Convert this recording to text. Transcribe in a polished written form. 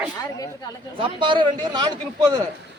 சப்பாரு 2 பேரும் 430.